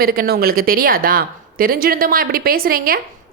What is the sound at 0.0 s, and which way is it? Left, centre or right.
A woman's voice, right.